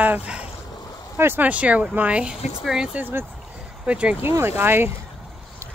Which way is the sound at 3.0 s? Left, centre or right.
Right.